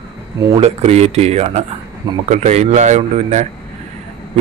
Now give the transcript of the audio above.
Mood create ചെയ്യുകയാണ്. നമുക്ക് ട്രെയിനിലായതുകൊണ്ട് പിന്നെ.